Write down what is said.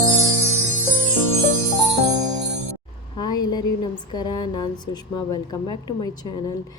Hi, ಎಲ್ಲರಿಗೂ ನಮಸ್ಕಾರ. ನಾನು Sushma. Welcome back to my channel.